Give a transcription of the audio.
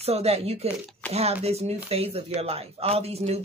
So that you could have this new phase of your life, all these new